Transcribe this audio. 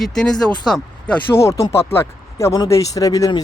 Gittiğinizde ustam ya şu hortum patlak, ya bunu değiştirebilir miyiz?